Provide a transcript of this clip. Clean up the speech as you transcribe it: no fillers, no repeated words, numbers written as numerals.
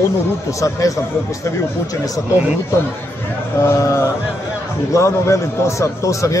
Onu rutu, sad ne znam koliko ste vi upućeni sa tom rutom, uglavnom velim, to sam.